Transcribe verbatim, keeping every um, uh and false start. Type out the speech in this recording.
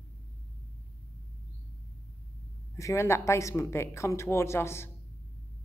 If you're in that basement bit, come towards us.